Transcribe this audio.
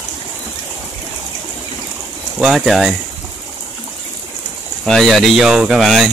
Quá trời. Bây giờ đi vô các bạn ơi.